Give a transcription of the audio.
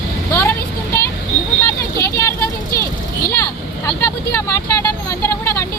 గౌరవిస్తుంటే నువ్వు మాత్రం కేటీఆర్ గురించి ఇలా అల్పబుద్ధిగా మాట్లాడడం మేమందరం కూడా.